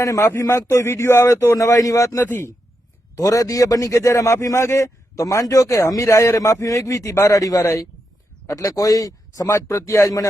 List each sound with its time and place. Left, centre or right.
0.0 s a man's voice: left